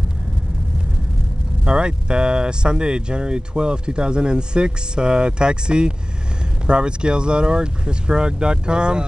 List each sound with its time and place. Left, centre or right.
1.6 s speech: right